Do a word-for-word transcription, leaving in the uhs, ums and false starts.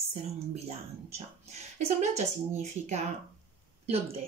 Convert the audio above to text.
Essere un bilancia. Essere un bilancia significa, l'ho detto,